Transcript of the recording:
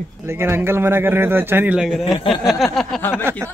लेकिन अंकल मना कर रहे हैं तो अच्छा नहीं लग रहा है।